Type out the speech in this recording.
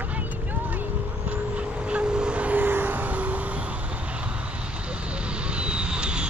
What are you doing?